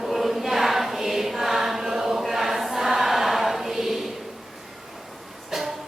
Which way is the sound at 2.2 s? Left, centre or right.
Centre.